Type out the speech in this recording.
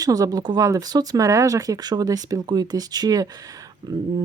Заблокували в соцмережах, якщо ви десь спілкуєтесь, чи